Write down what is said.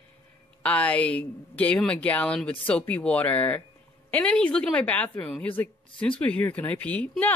I gave him a gallon with soapy water. And then he's looking at my bathroom. He was like, since we're here, can I pee? No.